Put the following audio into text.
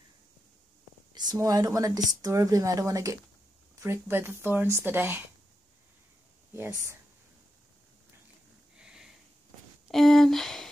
It's more, I don't want to disturb them. I don't want to get pricked by the thorns today. Yes. And